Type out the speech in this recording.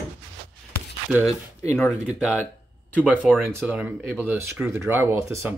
In order to get that 2x4 in so that I'm able to screw the drywall to something.